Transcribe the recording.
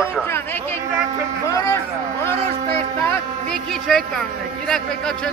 Ջան, եկեք որոշ տեղ տաք, մի քիչ հետ կանգնեք։ Իրանք պետքա չեն։